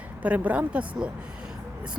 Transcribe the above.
Перебранка.